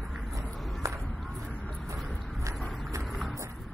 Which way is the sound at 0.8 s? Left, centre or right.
Right.